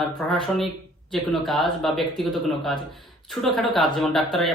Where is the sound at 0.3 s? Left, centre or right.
Centre.